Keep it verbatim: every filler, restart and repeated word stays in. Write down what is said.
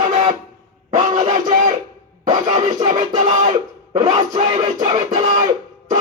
বাংলাদেশের ঢাকা বিশ্ববিদ্যালয়, রাজশাহী বিশ্ববিদ্যালয়।